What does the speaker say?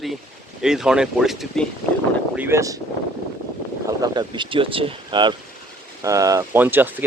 এই ধরনের পরিস্থিতি, এই ধরনের পরিবেশ, হালকা হালকা বৃষ্টি হচ্ছে। আর 50 থেকে